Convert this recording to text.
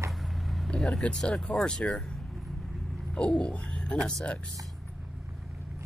They got a good set of cars here. Oh, NSX.